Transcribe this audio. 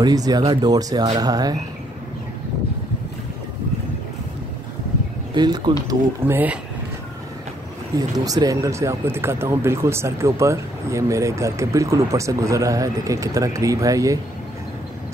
बड़ी ज़्यादा डोर से आ रहा है, बिल्कुल धूप में। ये दूसरे एंगल से आपको दिखाता हूँ, बिल्कुल सर के ऊपर, ये मेरे घर के बिल्कुल ऊपर से गुजर रहा है। देखें कितना करीब है ये।